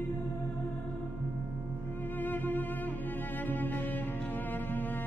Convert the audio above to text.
(no speech)